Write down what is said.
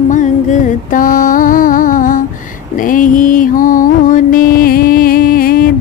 मंगता नहीं होने।